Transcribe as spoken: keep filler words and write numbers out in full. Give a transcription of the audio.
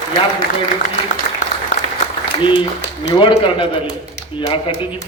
या सोसायटीची जी निवड करण्यात आली ती यासाठी की.